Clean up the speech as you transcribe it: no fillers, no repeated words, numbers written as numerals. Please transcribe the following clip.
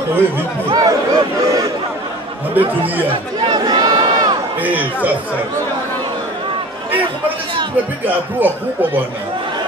Wewe vipi? Mwambie tulia. Sasa. Kwa maana sisi tumepiga hatua kubwa bwana.